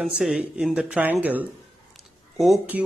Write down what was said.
Can say in the triangle OQS,